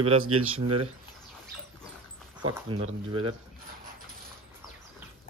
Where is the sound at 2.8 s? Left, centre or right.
Right.